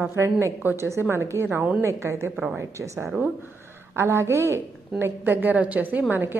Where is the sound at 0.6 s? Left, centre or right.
Right.